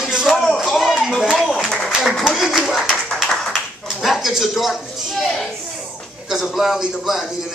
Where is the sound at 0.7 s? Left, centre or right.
Centre.